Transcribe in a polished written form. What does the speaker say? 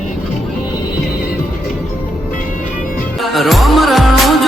રોમ રણો.